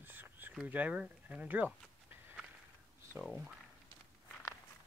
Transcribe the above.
Screwdriver and a drill. So.